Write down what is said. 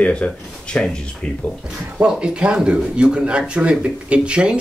Theatre changes people. Well, it can do. You can actually, it changes.